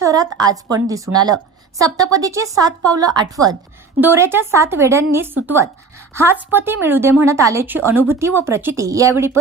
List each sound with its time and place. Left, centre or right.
0.0 s speech: centre